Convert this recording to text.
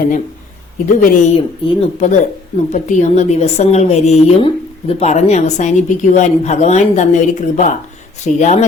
ഇതുവരെയും ഈ 30-31 ദിവസങ്ങൾ വരെയും ഇത് പറഞ്ഞ് അവസാനിപ്പിക്കുവാൻ ഭഗവാൻ തന്ന ഒരു കൃപ ശ്രീരാമ.